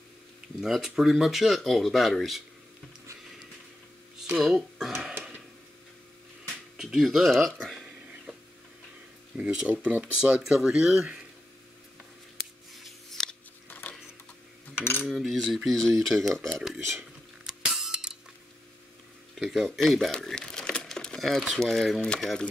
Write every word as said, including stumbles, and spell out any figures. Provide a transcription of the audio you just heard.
And that's pretty much it. Oh, the batteries. So, to do that, we just open up the side cover here, and easy peasy, take out batteries. Take out a battery. That's why I only had